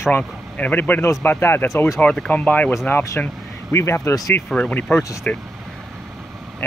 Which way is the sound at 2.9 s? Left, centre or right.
Left.